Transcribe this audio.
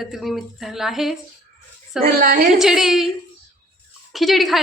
निमित्त झालं आहे. झालं आहे. खिचडी खिचडी.